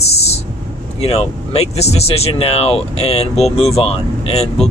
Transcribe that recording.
You know, make this decision now and we'll move on and we'll